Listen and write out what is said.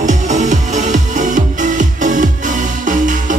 (no speech)